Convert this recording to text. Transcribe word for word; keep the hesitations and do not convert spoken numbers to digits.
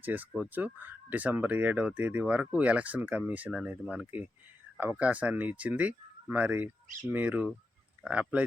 చేసుకోవచ్చు. డిసెంబర్ ఏడవ తేదీ వరకు ఎలక్షన్ కమిషన్ అనేది మనకి అవకాశాన్ని ఇచ్చింది. మరి మీరు అప్లై.